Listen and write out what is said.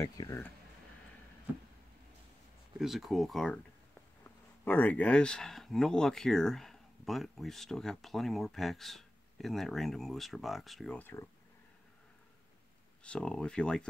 Exeggutor is a cool card. Alright guys, no luck here, but we've still got plenty more packs in that random booster box to go through. So if you like